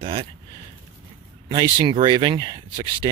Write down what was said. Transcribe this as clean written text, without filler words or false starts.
That nice engraving. It's like